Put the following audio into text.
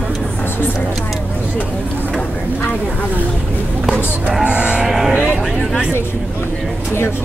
She is. I don't like her.